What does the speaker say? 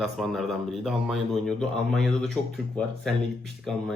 Klasmanlardan biriydi. Almanya'da oynuyordu. Almanya'da da çok Türk var. Seninle gitmiştik Almanya'ya.